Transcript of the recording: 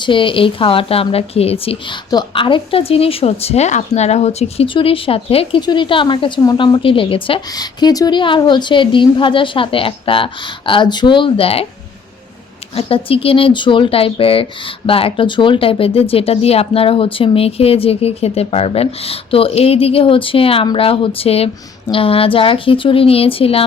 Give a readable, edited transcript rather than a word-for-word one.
এই খাওয়াটা আমরা খেয়েছি। তো আরেকটা জিনিস হচ্ছে আপনারা হচ্ছে খিচুড়ির সাথে, খিচুড়িটা আমার কাছে মোটামুটি লেগেছে, খিচুড়ি আর হচ্ছে ডিম ভাজার সাথে একটা ঝোল দেয়, একটা চিকেনের ঝোল টাইপের বা একটা ঝোল টাইপের দিয়ে, যেটা দিয়ে আপনারা হচ্ছে মেখে জেখে খেতে পারবেন। তো এই দিকে হচ্ছে আমরা হচ্ছে যারা খিচুড়ি নিয়েছিলাম।